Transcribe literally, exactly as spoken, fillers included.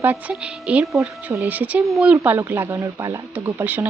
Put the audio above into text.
পাচ্ছেন। এরপর চলে এসেছে ময়ূর পালক লাগানোর পালা। তো গোপাল সোনা।